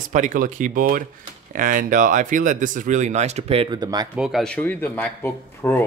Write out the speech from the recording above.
This particular keyboard, and I feel that this is really nice to pair it with the MacBook. I'll show you the MacBook Pro.